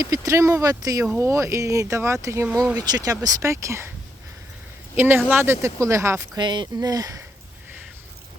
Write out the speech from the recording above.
Підтримувати його і давати йому відчуття безпеки. І не гладити, коли гавкає, не.